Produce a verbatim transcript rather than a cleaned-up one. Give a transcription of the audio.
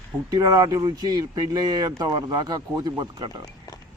పుట్టిన నాటి నుంచి పెళ్ళయ్యేంత వరకు దాకా కోతి బతుకట.